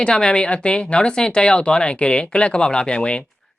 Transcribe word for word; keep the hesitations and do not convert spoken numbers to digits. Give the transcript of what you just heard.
အင်တာမီယာမီအသင်းနောက်တစ်ဆင့်တက်ရောက်သွားနိုင်ခဲ့တဲ့ကလပ်ကမ္ဘာဖလားပြိုင်ပွဲ။